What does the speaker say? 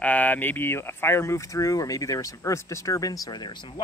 Maybe a fire moved through, or maybe there was some earth disturbance, or there was some